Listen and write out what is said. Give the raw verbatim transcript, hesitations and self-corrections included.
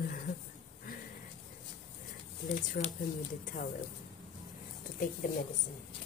Let's wrap him with the towel to take the medicine.